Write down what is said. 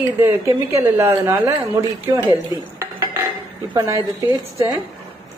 இது கெமிக்கல் இல்லாதனால முடிக்கும் ஹெல்தி. இப்போ நான் இதை தேய்ச்சிட்டேன்.